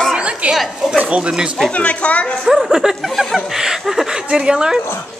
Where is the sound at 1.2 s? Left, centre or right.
Centre.